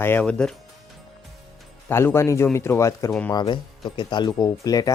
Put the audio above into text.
ભાયાવદર. તાલુકાની જો મિત્રો વાત કરવામાં આવે તો કે તાલુકો ઉપલેટા.